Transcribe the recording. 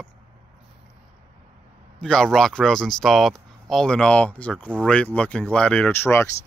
You got rock rails installed. All in all, these are great looking Gladiator trucks.